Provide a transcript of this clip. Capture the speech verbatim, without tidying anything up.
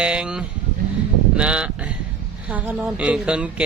ง นะ หาก็นอนตื่น คนเก่ง.